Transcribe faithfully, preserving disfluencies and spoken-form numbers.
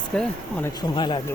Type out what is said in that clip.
আজকে অনেক সময় লাগলো।